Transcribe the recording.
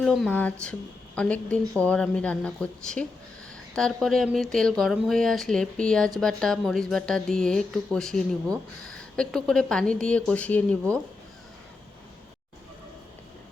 মাছ অনেক দিন পর আমি রান্না করছি। তারপরে আমি তেল গরম হয়ে আসলে পেঁয়াজ বাটা, মরিচ বাটা দিয়ে একটু কষিয়ে নিব। একটু করে পানি দিয়ে কষিয়ে নিব।